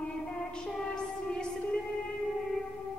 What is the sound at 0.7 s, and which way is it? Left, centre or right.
Music, centre.